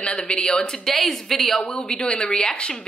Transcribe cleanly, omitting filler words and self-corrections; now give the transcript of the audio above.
Another video. In today's video, we will be doing the reaction